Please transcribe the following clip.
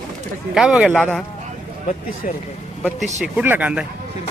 काय बघायला दादा? 3200 रुपये. 3200. कुठला कांदा आहे?